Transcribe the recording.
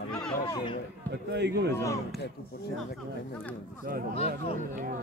Pa taj i gole za. Sad, dva.